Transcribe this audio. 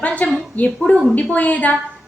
ప్రపంచము ఎప్పుడూ ఉండిపోయేదా?